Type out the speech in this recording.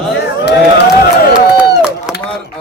আমার।